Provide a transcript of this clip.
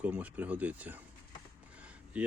Комусь пригодиться. Є.